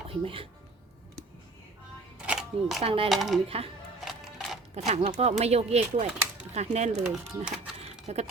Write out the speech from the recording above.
เห็นไหมคะ นี่ตั้งได้แล้วเห็นไหมคะ กระถางเราก็ไม่โยกเยกด้วยนะคะ แน่นเลยนะคะ แล้วก็